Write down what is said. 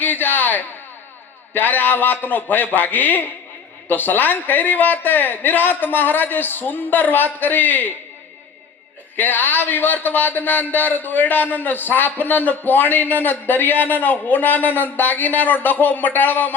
જાય ત્યારે આ વાતનો ભય ભાગી. તો સલાંગ કઈ વાત હે? નિરાત મહારાજે સુંદર વાત કરી કે આ વિવર્તવાદના અંદર દોયડાના, સાપના, પાણીના, દરિયાના, હોનાના, દાગીનાનો ડખો મટાડવા.